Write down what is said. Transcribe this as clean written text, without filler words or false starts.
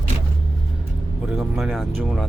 오래간만에 안중을.